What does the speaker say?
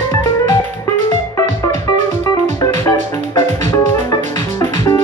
(no speech)